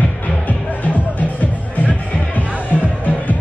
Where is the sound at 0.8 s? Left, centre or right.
Left.